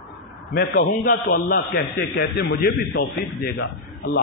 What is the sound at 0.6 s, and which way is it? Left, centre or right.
A man's voice, left.